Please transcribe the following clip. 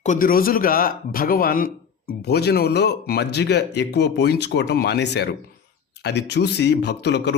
కొద్ది రోజులుగా భగవాన్ భోజనంలో మజ్జిగ ఎక్కువ పోయించుకోవటం మానేశారు. అది చూసి భక్తులొకరు.